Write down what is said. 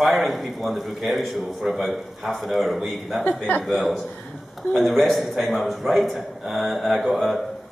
Firing people on the Drew Carey Show for about half an hour a week, and that was paying the bills. And the rest of the time I was writing. And I got a